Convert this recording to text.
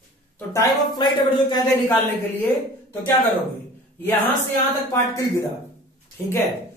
तो time of flight अगर जो कहते हैं निकालने के लिए तो क्या करोगे, यहां से यहां तक पार्टिकल गिरा, ठीक है।